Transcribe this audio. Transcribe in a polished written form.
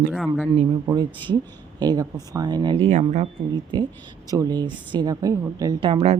বন্ধুরা, আমরা নেমে পড়েছি। এই দেখো, ফাইনালি আমরা পুরীতে চলে এসেছি। দেখো, এই হোটেলটা আমরা।